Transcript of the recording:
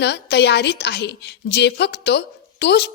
तयारीत आहे, जे फक्त तोच.